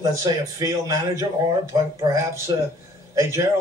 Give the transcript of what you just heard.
Let's say a field manager or perhaps a general.